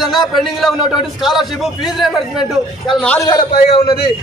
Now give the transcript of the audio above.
విధంగా పెండింగ్ లో ఉన్నటువంటి scholarship fee reimbursement ఇలా 4,000 పైగా ఉన్నది.